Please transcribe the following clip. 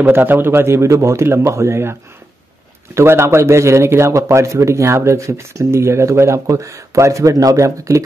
बताता हूँ तो गाइस ये वीडियो बहुत ही लंबा हो जाएगा। तो गाइस आपको बैच लेने के लिए आपको पार्टिसिपेट यहाँ पर एक दिया जाएगा। तो गाइस आपको पार्टिसिपेट now पे आपको क्लिक।